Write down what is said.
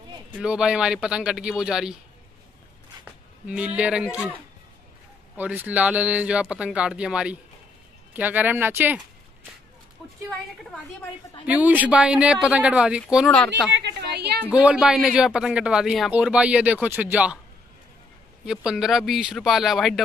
लो भाई हमारी पतंग कट गई, वो जा रही नीले रंग की, और इस लाल ने जो है पतंग काट दी हमारी। क्या करें हम नाचे? भाई ने कटवा दी हमारी पतंग। पीयूष भाई ने पतंग कटवा दी। कौन उड़ाता? गोल भाई ने जो है पतंग कटवा दी है। और भाई ये देखो छज्जा, ये 15-20 रुपया है भाई।